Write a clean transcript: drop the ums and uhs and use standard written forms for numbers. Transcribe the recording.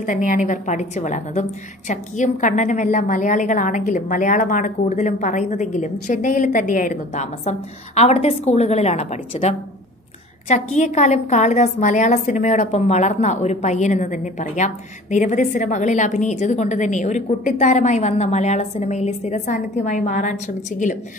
തന്നെയാണ് ഇവർ പഠിച്ചു വളർന്നതും. ചക്കിയും കണ്ണനുമെല്ലാം മലയാളികളാണെങ്കിലും മലയാളമാണ് കൂടുതലും പറയുന്നതെങ്കിലും ചെന്നൈയിൽ തന്നെയായിരുന്നു താമസം. അവിടുത്തെ സ്കൂളുകളിലാണ് പഠിച്ചത്. ചക്കിയെക്കാളും കാളിദാസ് മലയാള സിനിമയോടൊപ്പം വളർന്ന ഒരു പയ്യനെന്ന് തന്നെ പറയാം. നിരവധി സിനിമകളിൽ അഭിനയിച്ചത് കൊണ്ട് തന്നെ ഒരു കുട്ടിത്താരമായി വന്ന മലയാള സിനിമയിലെ സ്ഥിരസാന്നിധ്യമായി മാറാൻ ശ്രമിച്ചെങ്കിലും